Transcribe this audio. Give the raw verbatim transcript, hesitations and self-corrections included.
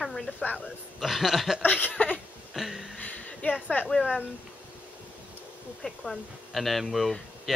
Camera in the flowers. Okay. Yeah, so we'll um we'll pick one. And then we'll, yeah.